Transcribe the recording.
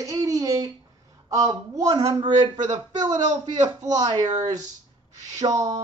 88 of 100 for the Philadelphia Flyers, Sean